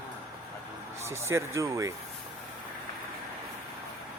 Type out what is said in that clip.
Si Sir Joey.